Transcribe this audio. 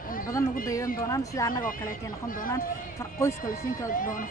Badan nagu dayan doonaan, sida annaga oo kaleetay noqon doonaan, qoyska la siin doono.